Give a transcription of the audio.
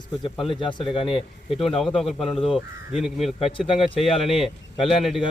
తీసుకొచ్చే పనులు చేస్తాడు కానీ ఎటువంటి అవకతవకల పని ఉండదు. దీనికి మీరు ఖచ్చితంగా చేయాలని కళ్యాణ్ రెడ్డి గారు.